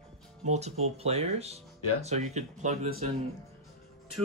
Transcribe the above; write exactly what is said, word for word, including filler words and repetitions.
Multiple players. Yeah. So you could plug this in.